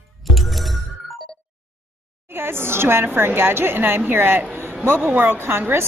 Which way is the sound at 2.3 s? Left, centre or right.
Right.